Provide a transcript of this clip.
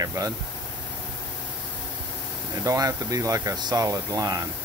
Bud. It don't have to be like a solid line.